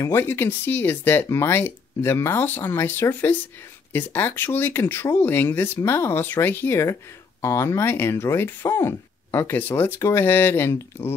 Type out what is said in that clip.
And what you can see is that the mouse on my Surface is actually controlling this mouse right here on my Android phone. Okay, so let's go ahead and